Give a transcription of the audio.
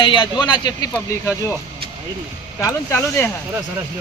યાર, જો ના કેટલી પબ્લિક હજો. ચાલુ ને ચાલુ રે. સરસ સરસ.